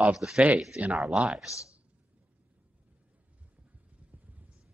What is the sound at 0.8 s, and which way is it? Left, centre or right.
Speech, right.